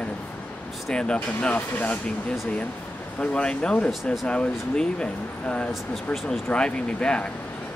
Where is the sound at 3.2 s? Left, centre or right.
Centre.